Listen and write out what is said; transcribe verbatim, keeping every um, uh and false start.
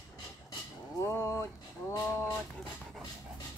Ocho, ocho.